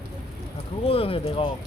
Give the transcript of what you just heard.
아, 그거는 근데 내가.